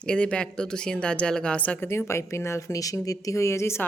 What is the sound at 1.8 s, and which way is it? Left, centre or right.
A woman's voice, left.